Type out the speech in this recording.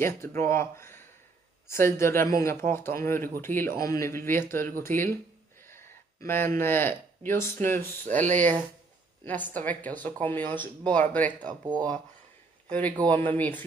Jättebra sida där många pratar om hur det går till, om ni vill veta hur det går till. Men just nu, eller nästa vecka, så kommer jag bara berätta på hur det går med min.